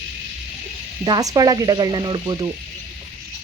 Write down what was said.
ದಾಸವಾಳ ಗಿಡಗಳನ್ನ ನೋಡ್ಬೋದು.